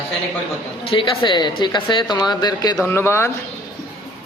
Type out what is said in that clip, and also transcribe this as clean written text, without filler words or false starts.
রাসায়নিক পরিবর্তন। ঠিক আছে, ঠিক আছে, তোমাদেরকে ধন্যবাদ।